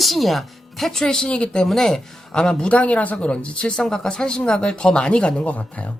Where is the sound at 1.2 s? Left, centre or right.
Left.